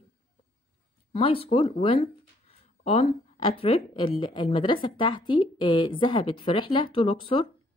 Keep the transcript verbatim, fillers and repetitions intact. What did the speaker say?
My school went on a trip، المدرسة بتاعتي ذهبت في رحلة to Luxor.